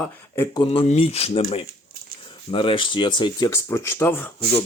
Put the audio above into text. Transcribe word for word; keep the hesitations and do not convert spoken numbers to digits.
Економічними. Нарешті я цей текст прочитав.